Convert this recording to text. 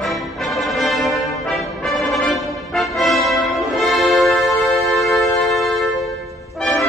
(no speech)